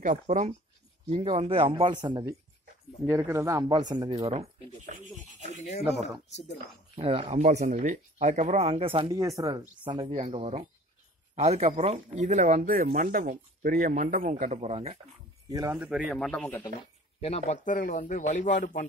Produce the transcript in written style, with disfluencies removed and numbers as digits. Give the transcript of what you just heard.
அப்புறம் இங்கே வந்து அம்பாள் சன்னதி, இங்கே இருக்கிறது தான் அம்பாள் சன்னதி வரும். இந்த பக்கம் அம்பாள் சன்னதி. அதுக்கப்புறம் அங்கே சண்டிகேஸ்வரர் சன்னதி அங்கே வரும். அதுக்கப்புறம் இதில் வந்து மண்டபம், பெரிய மண்டபம் கட்ட போகிறாங்க. இதில் வந்து பெரிய மண்டபம் கட்டணும். ஏன்னா பக்தர்கள் வந்து வழிபாடு பண்ணுற.